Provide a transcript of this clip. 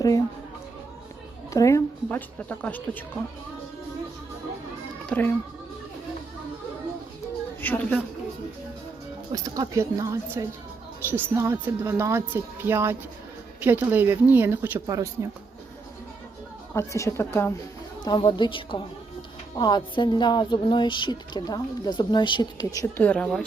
Три. Три. Бачите, така штучка. Три. Що тобі? Ось така 15, 16, 12, 5. 5 левів. Ні, я не хочу парусник. А це що таке? Там водичка. А, це для зубної щітки, да? Для зубної щітки 4, бачите?